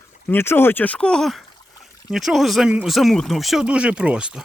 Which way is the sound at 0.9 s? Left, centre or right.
Centre.